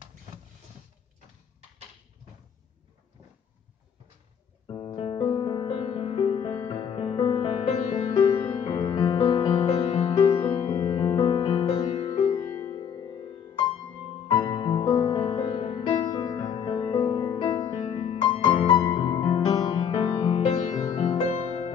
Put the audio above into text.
(no speech)